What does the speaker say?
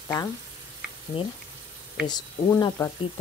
Mira, es una papita.